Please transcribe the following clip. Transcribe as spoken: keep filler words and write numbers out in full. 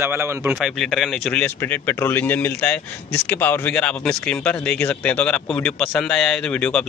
वाला one point five litre का naturally aspirated petrol engine मिलता है, जिसके पावर फिगर आप अपनी स्क्रीन पर देख ही सकते हैं। तो अगर आपको वीडियो पसंद आया है तो वीडियो को आप।